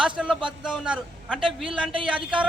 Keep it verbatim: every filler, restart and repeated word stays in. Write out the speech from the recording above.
హాస్టల్లో బతుకుతా ఉన్నారు. అంటే వీళ్ళంటే ఈ అధికారం.